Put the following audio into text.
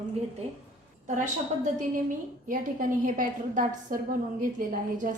घेते. तर अशा पद्धतीने मी या ठिकाणी हे बॅटर दाटसर बनवून घेतलेलं आहे. जास्त.